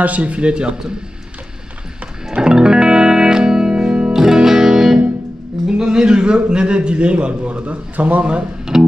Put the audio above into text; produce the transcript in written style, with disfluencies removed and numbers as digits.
Her şeyi flat yaptım. Bunda ne reverb ne de delay var bu arada. Tamamen.